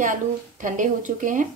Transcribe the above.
आलू ठंडे हो चुके हैं।